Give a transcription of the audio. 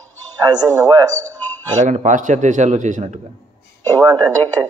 As in the West. ఎలాగంటే పాశ్చాత్య దేశాల్లో చేసినట్టుగా. They weren't addicted.